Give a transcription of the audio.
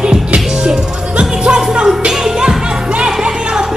Didn't give a shit. Looking twice when I was there, yeah, that's bad, baby. I'm a